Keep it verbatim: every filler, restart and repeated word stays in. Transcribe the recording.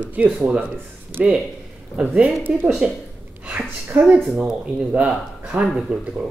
っていう相談です。で、前提としてはちかげつの犬が噛んでくるってこれ。